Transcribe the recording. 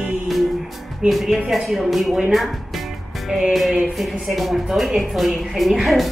Y mi experiencia ha sido muy buena. Fíjese cómo estoy, estoy genial.